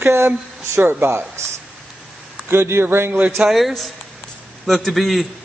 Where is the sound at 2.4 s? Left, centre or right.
Right.